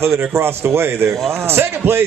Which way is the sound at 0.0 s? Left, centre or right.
Right.